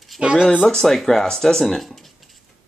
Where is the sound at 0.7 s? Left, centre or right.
Centre.